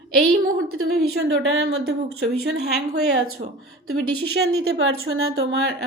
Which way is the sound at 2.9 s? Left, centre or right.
Right.